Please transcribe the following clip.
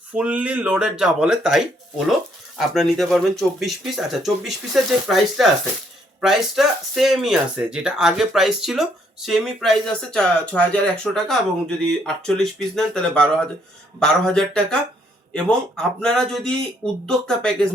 Fully loaded যা বলে তাই পোলো আপনারা নিতে পারবেন 24 পিস। আচ্ছা, 24 পিসের যে প্রাইসটা আছে, প্রাইসটা সেমই আছে, যেটা আগে প্রাইস ছিল সেমই প্রাইস আছে, 6100 টাকা। এবং যদি 48 পিস নেন তাহলে 12,000 টাকা। এবং আপনারা যদি উদ্যোক্তা প্যাকেজ